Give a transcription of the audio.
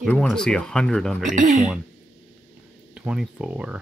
We want to see 100 under each one. 24.